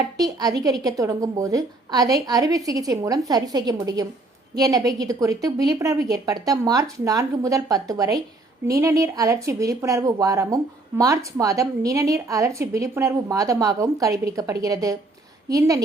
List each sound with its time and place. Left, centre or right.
0.2 s speech: centre